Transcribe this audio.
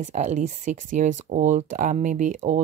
At least 6 years old, maybe old.